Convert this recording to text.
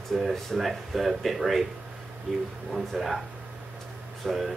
To select the bitrate you want it at. So.